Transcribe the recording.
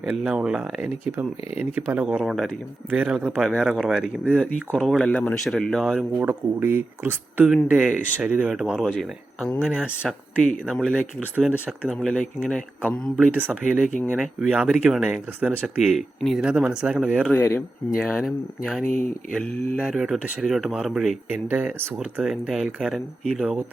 എല്ലാം ഉള്ള എനിക്കിപ്പം എനിക്ക് പല കുറവുണ്ടായിരിക്കും, വേറെ ആൾക്ക് വേറെ കുറവായിരിക്കും. ഈ കുറവുകളെല്ലാം മനുഷ്യരെല്ലാവരും കൂടെ കൂടി ക്രിസ്തുവിന്റെ ശരീരമായിട്ട് മാറുക ചെയ്യുന്നത്. അങ്ങനെ ആ ശക്തി നമ്മളിലേക്ക്, ക്രിസ്തുവിന്റെ ശക്തി നമ്മളിലേക്ക് ഇങ്ങനെ കംപ്ലീറ്റ് സഭയിലേക്ക് ഇങ്ങനെ വ്യാപരിക്കുവാണേ ക്രിസ്തുവിന്റെ ശക്തിയെ. ഇനി ഇതിനകത്ത് മനസ്സിലാക്കേണ്ട വേറൊരു കാര്യം, ഞാൻ ഈ എല്ലാവരുമായിട്ട് ഒറ്റ ശരീരമായിട്ട് മാറുമ്പോഴേ എന്റെ സുഹൃത്ത്, എന്റെ അയൽക്കാരൻ ഈ ലോകത്ത്.